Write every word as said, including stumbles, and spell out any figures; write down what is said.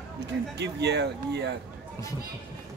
We can give here, here.